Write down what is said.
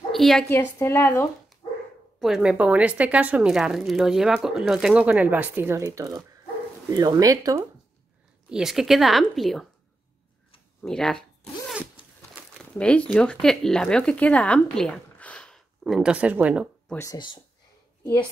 Y aquí a este lado, pues me pongo en este caso, mirad, lo tengo con el bastidor y todo. Lo meto y es que queda amplio. Mirad. ¿Veis? Yo es que la veo que queda amplia. Entonces, bueno, pues eso. Y